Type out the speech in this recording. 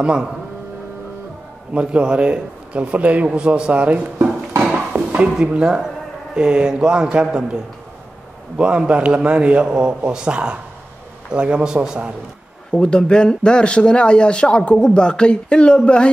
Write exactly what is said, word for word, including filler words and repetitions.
Baarlamaanku markii hore kalfadhi ayuu ku soo saaray, kadibna go-aankan dambe go-aan baarlamaaniya oo oo sax ah lagama soo saarin. Ugu dambeyn, Daahir Shidane ayaa shacabka ugu baaqay in loo baahan.